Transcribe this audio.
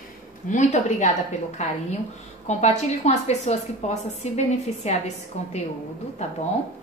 Muito obrigada pelo carinho. Compartilhe com as pessoas que possam se beneficiar desse conteúdo, tá bom?